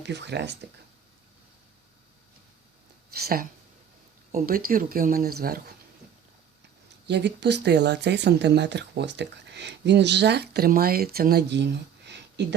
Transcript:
Півхрестик. Все. Обидві руки у мене зверху. Я відпустила цей сантиметр хвостика. Він вже тримається надійно. І